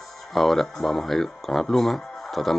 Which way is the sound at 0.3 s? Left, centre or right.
Centre.